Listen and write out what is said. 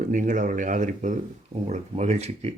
நீங்கள் அவர்களை ஆதரிப்பது உங்களுக்கு மகிழ்ச்சிக்கு.